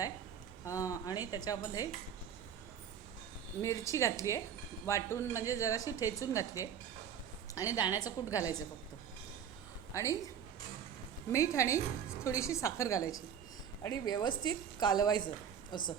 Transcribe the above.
आणि त्याच्यामध्ये मिरची घातली आहे वाटून, म्हणजे जराशी ठेचून घातली आहे आणि दाण्याचं कूट घालायचं फक्त आणि मीठ आणि थोडीशी साखर घालायची आणि व्यवस्थित कालवायचं असं.